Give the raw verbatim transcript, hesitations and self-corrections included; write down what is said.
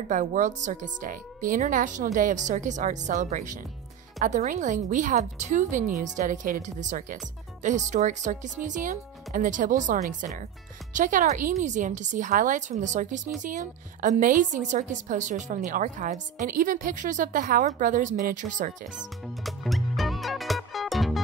By World Circus Day, the International Day of Circus Arts Celebration. At the Ringling, we have two venues dedicated to the circus, the Historic Circus Museum and the Tibbles Learning Center. Check out our e-museum to see highlights from the Circus Museum, amazing circus posters from the archives, and even pictures of the Howard Brothers Miniature Circus.